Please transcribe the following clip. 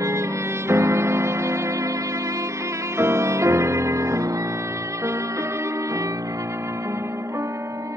(no speech)